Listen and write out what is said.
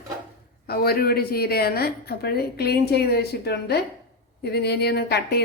ഒരു പിടി ചീരയാണ്. അപ്പോൾ ക്ലീൻ ചെയ്ത് വെച്ചിട്ടുണ്ട്. ഇതിനെ ഇനി ഒന്ന് കട്ട്.